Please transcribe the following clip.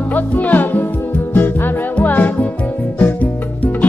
Osia misi, arewa.